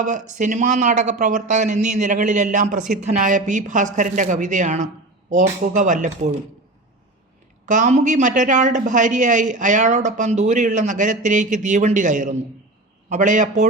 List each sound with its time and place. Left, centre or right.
0.0 s speech: right
7.6 s speech: right